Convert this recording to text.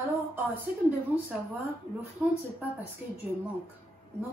Alors, ce que nous devons savoir, l'offrande, c'est pas parce que Dieu manque.